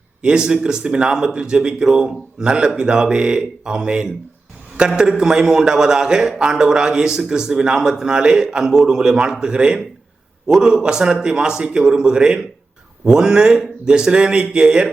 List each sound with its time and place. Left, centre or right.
0.2 s a man's voice: centre